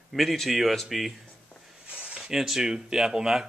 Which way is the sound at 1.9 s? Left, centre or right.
Right.